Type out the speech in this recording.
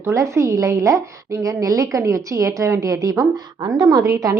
துளசி இலையில் நீங்கள் நெல்லிக்கனி வச்சு ஏற்ற வேண்டிய தீபம். அந்த மாதிரி தனி.